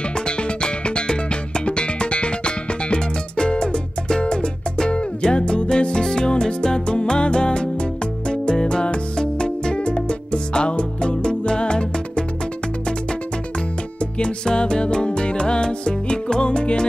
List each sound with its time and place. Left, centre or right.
0.4 s music: left
14.1 s music: left